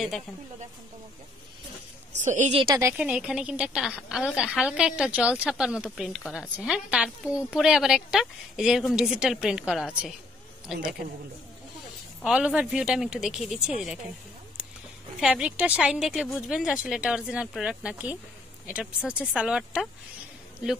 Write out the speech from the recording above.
দেখেন, সো এই যে এটা দেখেন, এখানে কিন্তু একটা হালকা হালকা একটা জল ছাপার মতো প্রিন্ট করা আছে। হ্যাঁ, তার উপরে আবার একটা এই যে এরকম ডিজিটাল প্রিন্ট করা আছে। এই দেখেন, অল ওভার ভিউটা আমি একটু দেখিয়ে দিচ্ছি। এই দেখেন, ফ্যাব্রিকটা শাইন দেখলে বুঝবেন যে আসলে এটা অরিজিনাল প্রোডাক্ট নাকি। এটা হচ্ছে সালোয়ারটা, লুক।